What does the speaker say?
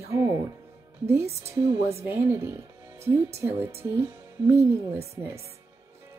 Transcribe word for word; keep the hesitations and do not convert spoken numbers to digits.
Behold, this too was vanity, futility, meaninglessness.